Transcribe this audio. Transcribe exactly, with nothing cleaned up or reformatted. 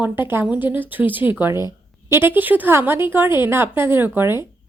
মনটা কেমন যেন ছুঁই ছুঁই করে। এটা কি শুধু আমারই করে না আপনাদেরও করে?